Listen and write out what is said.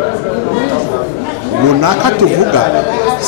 Runaka tuvuga.